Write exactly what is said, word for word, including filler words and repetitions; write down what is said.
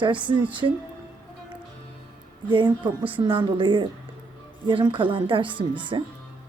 Sizin için yayın kopmasından dolayı yarım kalan dersimizi.